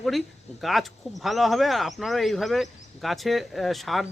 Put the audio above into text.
করি গাছ খুব ভালো হবে। আর আপনারা এইভাবে গাছে সার।